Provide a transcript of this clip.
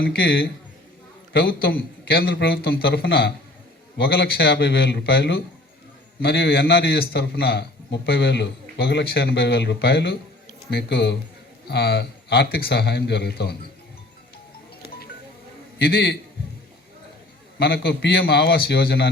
దానికి ప్రభుత్వం, కేంద్ర ప్రభుత్వం తరఫున 1,50,000 రూపాయలు మరియు ఎన్ఆర్ఈఎస్ తరఫున 30,000, 1,80,000 రూపాయలు మీకు ఆర్థిక సహాయం జరుగుతూ ఉంది. ఇది మనకు పిఎం ఆవాస్ యోజన.